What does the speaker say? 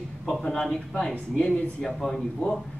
pokonanych państw, Niemiec, Japonii, Włoch.